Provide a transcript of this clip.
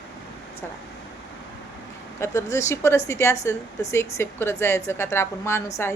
चला, का तर जशी परिस्थिती असेल तसे एक्सेप्ट करत जायचं, का तर आपण माणूस आहे.